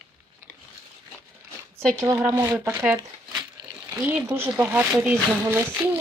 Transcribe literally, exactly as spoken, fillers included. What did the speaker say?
Це кілограмовий пакет. І дуже багато різного насіння.